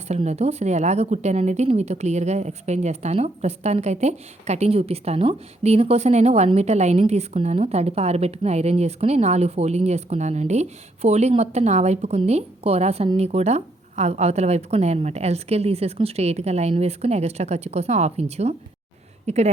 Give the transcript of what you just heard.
అసలు ఉండదు. సరే, ఎలాగ కుట్టాననేది నేను మీతో క్లియర్గా ఎక్స్ప్లెయిన్ చేస్తాను. ప్రస్తుతానికైతే కటింగ్ చూపిస్తాను. దీనికోసం నేను 1 మీటర్ లైనింగ్ తీసుకున్నాను. తడిపి ఆరబెట్టుకుని ఐరన్ చేసుకుని 4 ఫోల్డింగ్ చేసుకున్నానండి. ఫోల్డింగ్ మొత్తం నా వైపుకుంది, కోరాస్ అన్నీ కూడా అవతల వైపుకు ఉన్నాయన్నమాట. ఎల్ స్కేల్ తీసేసుకుని స్ట్రైట్గా లైన్ వేసుకుని ఎక్స్ట్రా ఖర్చు కోసం హాఫ్ ఇంచు. ఇక్కడ.